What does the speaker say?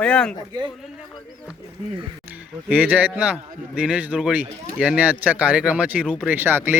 मयंक, हे जे आहेत ना दिनेश दुर्गोळी, यांनी आजच्या कार्यक्रमाची रूपरेषा आखली.